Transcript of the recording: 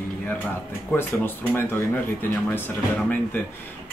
Errate. Questo è uno strumento che noi riteniamo essere veramente